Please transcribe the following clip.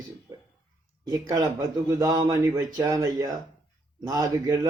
ఇక్కడ బతుకుదామని వచ్చానయ్యా. 4 గెళ్ళ.